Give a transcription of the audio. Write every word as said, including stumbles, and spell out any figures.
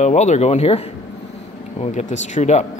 Welder going here. We'll get this trued up.